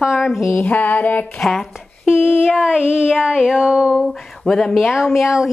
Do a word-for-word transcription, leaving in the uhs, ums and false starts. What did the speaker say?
Farm he had a cat, E I E I O. With a meow meow.